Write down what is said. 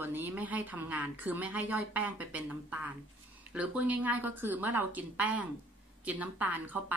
วนนี้ไม่ให้ทำงาน คือไม่ให้ย่อยแป้งไปเป็นน้ำตาล หรือพูดง่ายๆก็คือเมื่อเรากินแป้ง กินน้ำตาลเข้าไป